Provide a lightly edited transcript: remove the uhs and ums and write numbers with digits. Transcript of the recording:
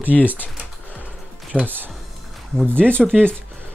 Есть. Сейчас. Вот здесь вот есть.